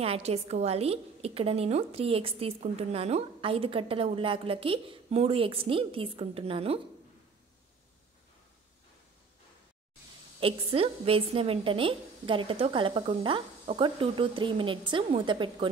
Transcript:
Add చేసుకోవాలి. ఇక్కడ నేను 3 ఎగ్స్ తీసుకుంటున్నాను. 5 కట్టల ఉల్లాకులకి 3 ఎగ్స్ని తీసుకుంటున్నాను. ఎగ్స్ వేసిన వెంటనే గరిటెతో కలపకుండా ఒక 2 to 3 minutes మూత పెట్టుకొని.